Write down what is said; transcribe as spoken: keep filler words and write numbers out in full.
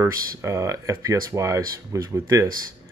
Uh, F P S wise was with this.